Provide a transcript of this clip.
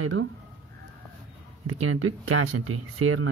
ಇದು ಇದಕ್ಕೇನಂತೀವಿ? ಕ್ಯಾಶ್ ಅಂತೀವಿ. ಶೇರ್ನ.